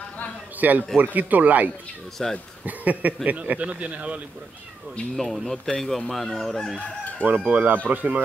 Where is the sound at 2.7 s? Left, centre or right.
Right.